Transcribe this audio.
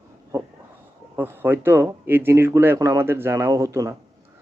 হয়তো এই জিনিসগুলো এখন আমাদের জানাও হতো না।